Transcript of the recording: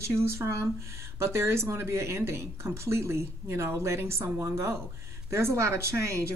Choose from, but there is going to be an ending completely, you know, letting someone go. There's a lot of change.